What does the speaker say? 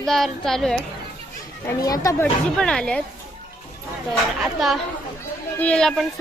जोरदार चालू आहे आणि आता भटजी पण आले आहेत, तर आता पूजेला पण.